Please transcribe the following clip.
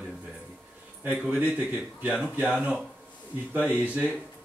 Gli alberghi. Ecco, vedete che piano piano il paese